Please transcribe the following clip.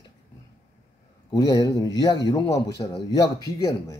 우리가 예를 들면 유약 이런 것만 보시더라도 유약을 비교하는 거예요.